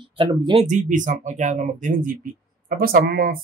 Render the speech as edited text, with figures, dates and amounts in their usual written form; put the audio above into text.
கண்டுபிடிக்கணும் GB some. Okay, அது நமக்கு தெரியும் ஜிபி. அப்போ சம் ஆஃப்